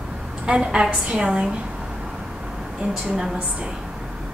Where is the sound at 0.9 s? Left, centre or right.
Right.